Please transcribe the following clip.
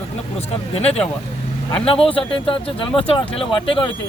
रत्न पुरस्कार देण्यात यावा. अण्णाभाऊ साठेंचा जन्मस्थळ असलेलं वाटेगाव येथे.